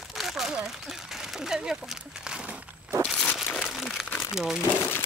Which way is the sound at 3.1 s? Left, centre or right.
Centre.